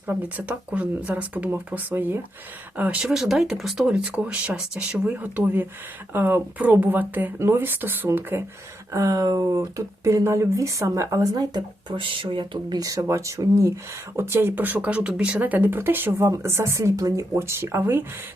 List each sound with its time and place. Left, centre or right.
0.1 s speech: right
3.0 s speech: centre
5.1 s speech: right
7.3 s speech: right
8.9 s speech: right
9.6 s speech: right
14.2 s speech: right
16.2 s speech: right